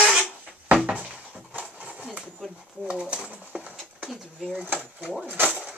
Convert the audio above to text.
He's a good boy. He's a very good boy.